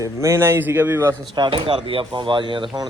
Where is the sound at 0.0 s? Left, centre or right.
Centre.